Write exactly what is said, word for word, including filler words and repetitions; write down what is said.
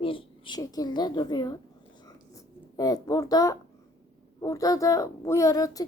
Bir şekilde duruyor. Evet, burada burada da bu yaratık.